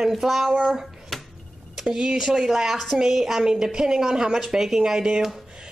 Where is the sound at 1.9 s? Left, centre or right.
Centre.